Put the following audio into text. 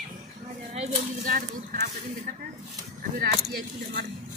हाँ, जरा बेली लगा बहुत खराब कर देखा था। अभी रात की एक्चुअली हमारे।